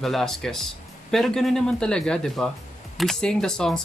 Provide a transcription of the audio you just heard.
Velasquez. Pero ganoon naman talaga, di ba? We sing the songs.